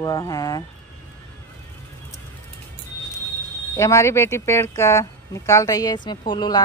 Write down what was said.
हुआ है। ये हमारी बेटी पेड़ का निकाल रही है, इसमें फूल उल।